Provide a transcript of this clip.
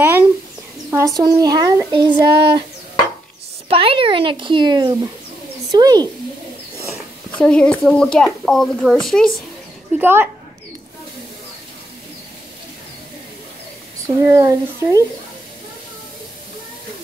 Then, last one we have is a spider in a cube. Sweet. So here's the look at all the groceries we got. So here are the three.